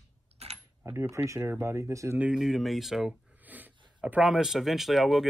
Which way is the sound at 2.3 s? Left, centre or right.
Centre.